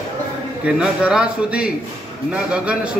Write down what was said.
કે ન ધરા સુધી ન ગગન.